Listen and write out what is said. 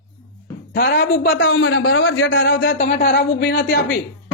ઠરાવ બુક બતાવો મને, બરાબર? જે ઠરાવ થાય, તમે ઠરાવ બુક બી નથી આપી.